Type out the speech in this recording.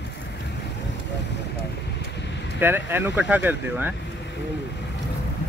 فیر ایہنوں اکٹھا کردے او، ہیں؟ ہاں جی۔